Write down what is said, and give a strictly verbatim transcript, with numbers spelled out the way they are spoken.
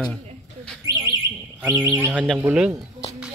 ອັນหันยังบ่ลึง.